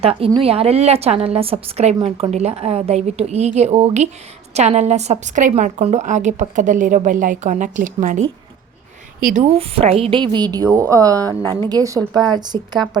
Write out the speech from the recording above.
ಇನ್ನೂ ಯಾರೆಲ್ಲ ಚಾನಲ್ನ ಸಬ್ಸ್ಕ್ರೈಬ್ ಮಾಡ್ಕೊಂಡಿಲ್ಲ, ದಯವಿಟ್ಟು ಹೀಗೆ ಹೋಗಿ ಚಾನಲ್ನ ಸಬ್ಸ್ಕ್ರೈಬ್ ಮಾಡಿಕೊಂಡು ಹಾಗೆ ಪಕ್ಕದಲ್ಲಿರೋ ಬೆಲ್ ಐಕಾನ್ನ ಕ್ಲಿಕ್ ಮಾಡಿ. ಇದು ಫ್ರೈಡೇ ವಿಡಿಯೋ. ನನಗೆ ಸ್ವಲ್ಪ ಸಿಕ್ಕಾಪಟ್ಟೆ.